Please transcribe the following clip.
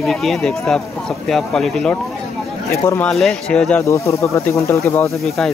बिकी है, देख सकते हैं आप क्वालिटी लॉट। एक और माल है 6200 रुपये प्रति क्विंटल के भाव से बिका है।